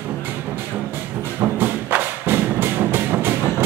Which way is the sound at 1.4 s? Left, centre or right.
Right.